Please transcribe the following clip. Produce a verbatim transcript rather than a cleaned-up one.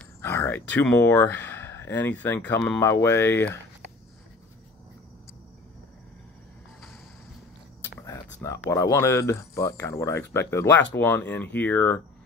All right, two more. Anything coming my way? That's not what I wanted, but kind of what I expected. Last one in here.